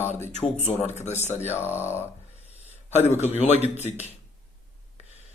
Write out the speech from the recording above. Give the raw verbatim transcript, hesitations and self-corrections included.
Çok zor arkadaşlar ya. Hadi bakalım, yola gittik.